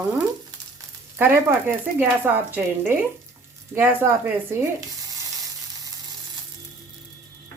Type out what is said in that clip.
కరివేపాకు వేసి gas off చేయండి. గ్యాస్ ఆపేసి.